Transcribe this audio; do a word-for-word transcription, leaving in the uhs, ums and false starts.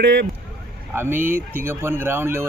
आम्ही तिघं पण ग्राउंड लेवल.